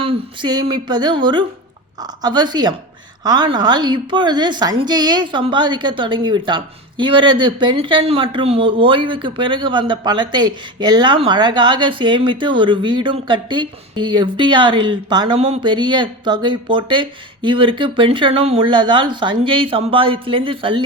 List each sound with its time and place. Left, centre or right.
0.0 s a woman's voice: centre